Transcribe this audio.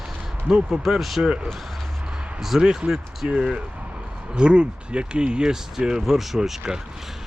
Ну, по-перше, зрихлить ґрунт, який є в горшочках.